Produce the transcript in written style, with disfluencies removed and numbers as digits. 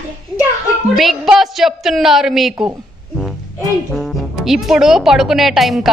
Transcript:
Big boss చెప్తున్నారు మీకు, ఇప్పుడు పడుకునే టైం.